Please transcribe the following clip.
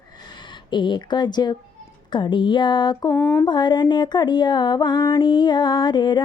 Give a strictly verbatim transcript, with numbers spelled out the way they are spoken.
એક જ કડિયા કુંભારને કડિયા વાણિયા રે.